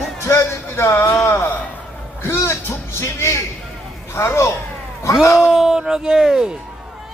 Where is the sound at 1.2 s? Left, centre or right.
Left.